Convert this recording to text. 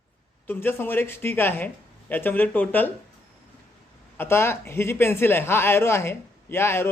तुमच्यासमोर एक स्टिक आहे, याच्यामध्ये टोटल आता ही जी पेन्सिल आहे, हा ॲरो आहे, या ॲरो.